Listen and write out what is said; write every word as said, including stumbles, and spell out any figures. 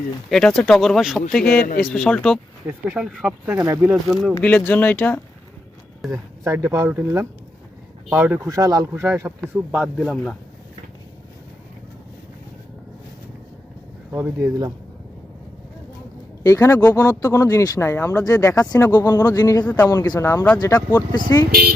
এটা হচ্ছে টগর ভাই সব থেকে স্পেশাল টোপ। স্পেশাল সব থেকে না, বিলের জন্য। বিলের জন্য এটা। সাইডে পাউরুটি নিলাম, পাউরুটির খোসা, লাল খোসা সব কিছু বাদ দিলাম না, সবই দিয়ে দিলাম। এইখানে গোপনত্ব কোনো জিনিস নাই, আমরা যে দেখাচ্ছি না গোপন কোনো জিনিস আছে তেমন কিছু না, আমরা যেটা করতেছি।